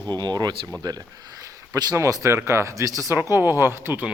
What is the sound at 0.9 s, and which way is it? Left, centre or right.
Speech, right.